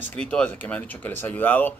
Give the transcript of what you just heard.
Escrito, desde que me han dicho que les ha ayudado.